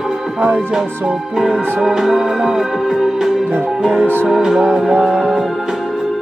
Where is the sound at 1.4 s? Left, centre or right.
Centre.